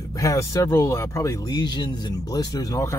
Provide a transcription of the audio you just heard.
Has several probably lesions and blisters and all kinds.